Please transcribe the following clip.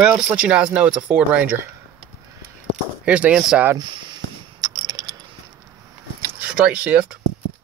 Well, just let you guys know it's a Ford Ranger. Here's the inside. Straight shift.